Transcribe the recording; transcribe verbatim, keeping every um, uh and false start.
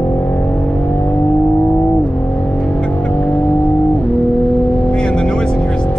Man, the noise in here is